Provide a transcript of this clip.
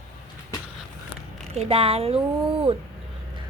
เพดานรูด